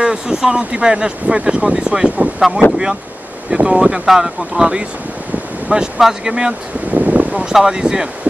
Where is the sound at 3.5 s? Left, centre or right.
Right.